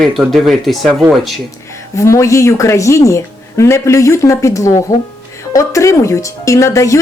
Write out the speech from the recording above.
Дивитися в очі. В моїй Україні не плюють на підлогу, отримують і надають.